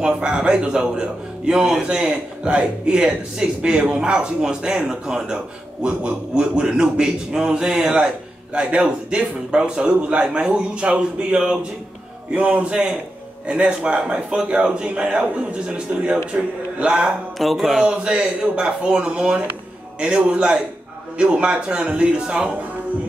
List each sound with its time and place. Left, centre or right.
0.0 s a man's voice: centre
16.3 s a man's voice: centre
17.4 s a sound: centre
18.0 s a man's voice: centre